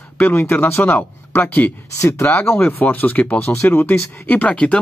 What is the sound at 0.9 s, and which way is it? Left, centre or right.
Speech, left.